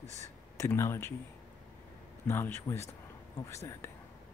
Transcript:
Technology, knowledge, wisdom, overstanding.